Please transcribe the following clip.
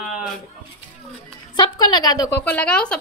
सबको लगा दो, कोको लगाओ सब।